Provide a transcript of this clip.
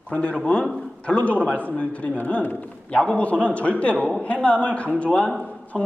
그런데 여러분, 결론적으로 말씀을 드리면은 야고보서는 절대로 행함을 강조한